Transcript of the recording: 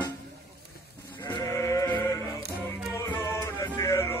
El azul color del cielo.